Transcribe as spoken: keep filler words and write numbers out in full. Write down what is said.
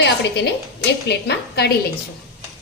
આપણે તેને એક પ્લેટમાં કાઢી લઈશું.